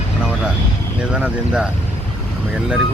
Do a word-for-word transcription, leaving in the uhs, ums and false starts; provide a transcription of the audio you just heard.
ಅವರ ನಿಧನದಿಂದ ನಮಗೆಲ್ಲರಿಗೂ.